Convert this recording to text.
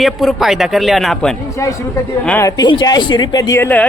पुर फायदा करले ना आपण. 380 रुपये दिले. हा, 380 रुपये दिलं.